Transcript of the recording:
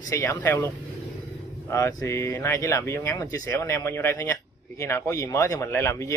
Sẽ giảm theo luôn. Thì nay chỉ làm video ngắn mình chia sẻ với anh em bao nhiêu đây thôi nha. Thì khi nào có gì mới thì mình lại làm video.